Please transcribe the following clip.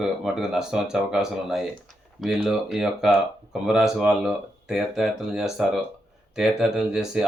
మటుకు నష్టం వచ్చే అవకాశాలు ఉన్నాయి. వీళ్ళు ఈ యొక్క కుంభరాశి వాళ్ళు తీర్థయాత్రలు చేస్తారు. తీర్థయాత్రలు చేసి.